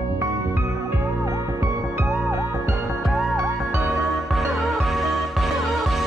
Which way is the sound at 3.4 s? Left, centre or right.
Right.